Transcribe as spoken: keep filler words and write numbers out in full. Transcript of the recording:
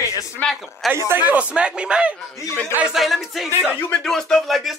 And smack him. Hey, you think you gonna smack me, man? You been doing Hey, say, let me tell you something. Nigga, you been doing stuff like this.